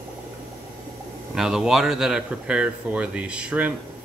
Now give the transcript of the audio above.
Now the water that I prepared for the shrimp